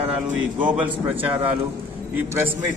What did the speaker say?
ఈ గోబెల్స్ ప్రచారాలు, ఈ ప్రెస్ మీట్.